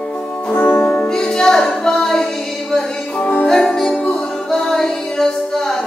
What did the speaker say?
ये चारपाई वही ठंडी पुरवाई, रास्ता।